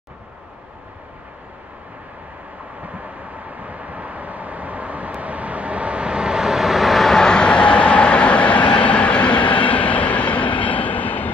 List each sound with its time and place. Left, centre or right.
2.8 s vehicle: right; by 11.2 s left